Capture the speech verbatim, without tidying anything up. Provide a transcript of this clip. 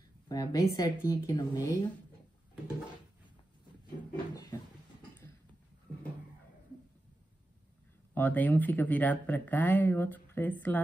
Põe bem certinho aqui no meio. Ó, daí um fica virado pra cá e o outro pra esse lado.